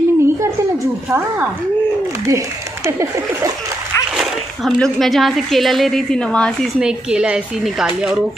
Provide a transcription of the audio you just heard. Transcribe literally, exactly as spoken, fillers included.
नहीं करते ना झूठा। हम लोग, मैं जहाँ से केला ले रही थी ना, वहाँ से इसने एक केला ऐसे ही निकाल लिया और वो।